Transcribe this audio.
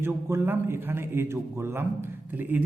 যোগ করলাম, এখানে এ যোগ করলাম, তাহলে।